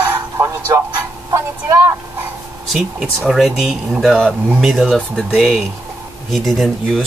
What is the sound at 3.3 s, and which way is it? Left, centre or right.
Speech, centre.